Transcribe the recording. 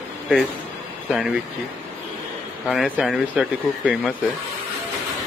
Test सँडविचची, कारण हे सँडविचसाठी खूप famous आहे.